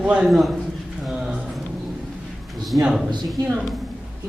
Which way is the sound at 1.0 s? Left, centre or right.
Centre.